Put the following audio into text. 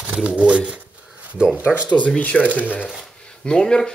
другой дом. Так что замечательный номер.